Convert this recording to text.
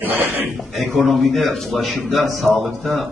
Ekonomide, ulaşımda, sağlıkta,